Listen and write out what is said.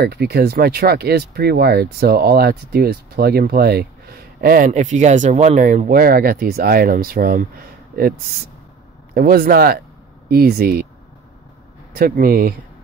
Because my truck is prewired, so all I have to do is plug and play. And if you guys are wondering where I got these items from, it was not easy. It took me